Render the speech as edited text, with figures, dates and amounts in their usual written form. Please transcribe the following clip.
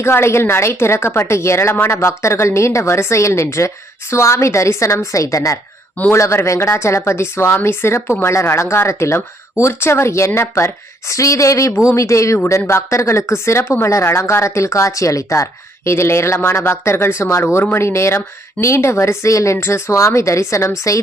அதிகாலையில் நடை திறக்கப்பட்டு ஏராளமான பக்தர்கள் நீண்ட வரிசையில் நின்று சுவாமி தரிசனம் செய்தனர். மூலவர் வெங்கடாச்சலபதி சுவாமி சிறப்பு மலர் அலங்காரத்திலும் உற்சவர் என்னப்பர் ஸ்ரீதேவி பூமி தேவி உடன் பக்தர்களுக்கு சிறப்பு மலர் அலங்காரத்தில் காட்சியளித்தார். இதில் ஏராளமான பக்தர்கள் சுமார் 1 மணி நேரம் நீண்ட வரிசையில் நின்று சுவாமி தரிசனம் செய்து.